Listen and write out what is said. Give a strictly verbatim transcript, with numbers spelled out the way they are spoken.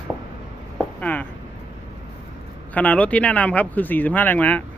อ่า ขนาดรถที่แนะนำครับคือ สี่สิบห้า แรงม้า